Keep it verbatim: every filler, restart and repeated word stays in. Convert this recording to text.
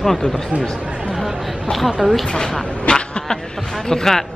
Одоо зогсон юм. Тулгаа одоо уйлах байхаа. Тулгаа.